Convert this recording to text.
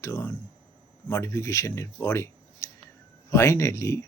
মডিফিকেশনের পরে ফাইনালি।